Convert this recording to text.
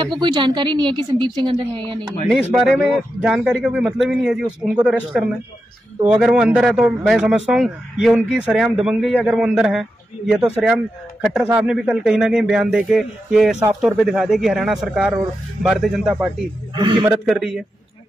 आपको कोई जानकारी नहीं है कि संदीप सिंह अंदर है या नहीं है? नहीं, इस बारे में जानकारी का कोई मतलब ही नहीं है जी। उनको तो अरेस्ट करना है, तो अगर वो अंदर है तो मैं समझता हूँ ये उनकी सरेआम दबंगई है। अगर वो अंदर है, ये तो सरेआम खट्टर साहब ने भी कल कहीं ना कहीं बयान दे के ये साफ तौर पे दिखा दे कि हरियाणा सरकार और भारतीय जनता पार्टी उनकी मदद कर रही है।